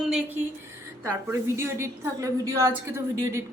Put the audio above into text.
দেখি, তারপরে video edit থাকলে ভিডিও, আজকে তো ভিডিও এডিট।